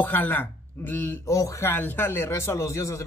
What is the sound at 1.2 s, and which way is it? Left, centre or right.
Speech, left.